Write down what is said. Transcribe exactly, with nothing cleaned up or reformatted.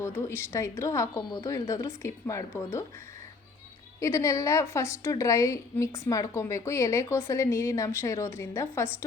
ಇಷ್ಟ ಇದ್ದರೂ ಹಾಕೊಬೋದು, ಇಲ್ದಾದ್ರೂ ಸ್ಕಿಪ್ ಮಾಡ್ಬೋದು. ಇದನ್ನೆಲ್ಲ first dry mix ಮಾಡ್ಕೊಬೇಕು. ಎಲೆಕೋಸಲ್ಲೇ ನೀರಿನ ಅಂಶ ಇರೋದ್ರಿಂದ ಫಸ್ಟು.